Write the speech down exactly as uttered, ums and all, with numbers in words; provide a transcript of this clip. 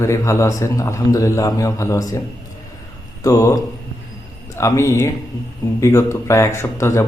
করি ভালো আছেন। আলহামদুলিল্লাহ, আমিও ভালো আছি। তো আমি বিগত প্রায় এক সপ্তাহ যাবত।